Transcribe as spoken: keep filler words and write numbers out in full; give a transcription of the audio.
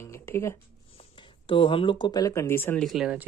ठीक है। तो हम लोग को पहले कंडीशन लिख लेना चाहिए।